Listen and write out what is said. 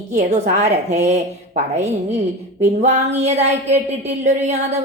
നീക്കിയതു സാരഥേ. പടയിൽ പിൻവാങ്ങിയതായി കേട്ടിട്ടില്ലൊരു യാദവ.